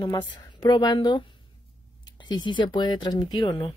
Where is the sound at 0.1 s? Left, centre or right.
Left.